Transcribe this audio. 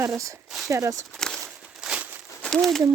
Зараз ще раз пройдемо.